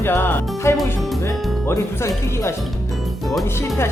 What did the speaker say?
탈모이신 분들, 머리 두상이 특이하신 분들, 머리 실패하신.